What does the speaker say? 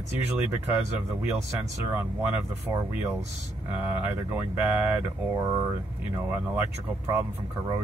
It's usually because of the wheel sensor on one of the four wheels either going bad or, you know, an electrical problem from corrosion.